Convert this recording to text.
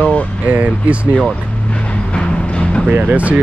And East New York. But yeah, this here.